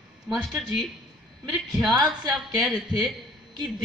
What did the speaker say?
Master जी, मेरे ख्याल से आप कह रहे थे कि।